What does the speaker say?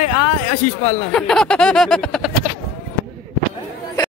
آ آشیش پالنا۔